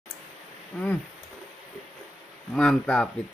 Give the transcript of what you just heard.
Mantap itu.